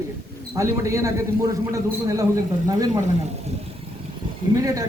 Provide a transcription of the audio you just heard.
ಅಲ್ಲಿ ಮಟ್ಟ ಏನಾಗೈತಿ, 3 ವರ್ಷ ಮಟ್ಟ ದುಡ್ಕೊಂಡು ಎಲ್ಲ ಹೋಗಿರ್ತಾರೆ. ನಾವೇನು ಮಾಡ್ದಂಗೆ ಆಗ್ತದೆ? ಇಮಿಡಿಯೇಟ್.